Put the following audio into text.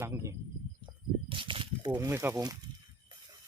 ลังนี่ โค้งเลยครับผม